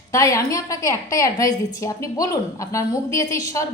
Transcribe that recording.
তাই আমি আপনাকে একটাই অ্যাডভাইস দিচ্ছি, আপনি বলুন, আপনার মুখ দিয়েছে ঈশ্বর।